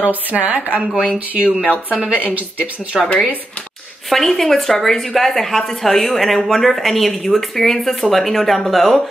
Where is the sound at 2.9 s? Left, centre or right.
Centre.